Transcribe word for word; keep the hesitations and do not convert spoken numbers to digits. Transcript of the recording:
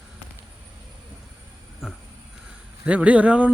ആ, ഇവിടെ ഒരാളുണ്ട്.